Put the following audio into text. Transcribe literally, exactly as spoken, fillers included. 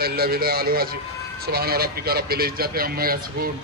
ইল্লা বিল্লাহিল আলিয়্যিল আযীম। সুবহান রাব্বিকা রাব্বিল ইজ্জাতি আম্মা ইয়াসিফুন।